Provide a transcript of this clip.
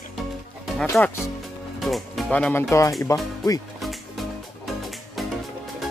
Mga kaks, ito, iba naman to ha, iba. Uy.